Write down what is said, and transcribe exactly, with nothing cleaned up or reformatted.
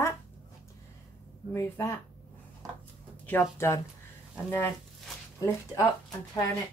Move that. Job done. And then lift it up and turn it.